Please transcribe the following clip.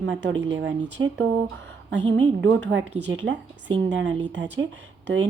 તળી લેવાની છે. તો અહીં મેં 1.5 વાટકી જેટલા સિંગદાણા લીધા છે. તો એને